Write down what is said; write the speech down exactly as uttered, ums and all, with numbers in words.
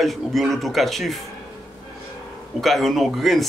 Ou bien loto quatre chiffres, ou ka yon non grenn.